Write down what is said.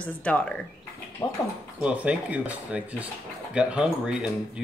Daughter. Welcome. Well, thank you. I just got hungry and you.